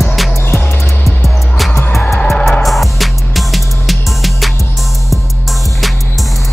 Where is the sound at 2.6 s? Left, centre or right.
Centre.